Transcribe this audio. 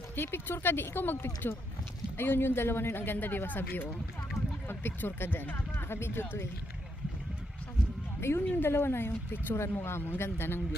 Di picture ka, di ikaw magpicture. Ayun yung dalawa na yun. Ang ganda, di ba, sa view, oh. Magpicture ka dyan. Naka-video to eh. Ayun yung dalawa na yung picturean mo kamo. Ang ganda ng view.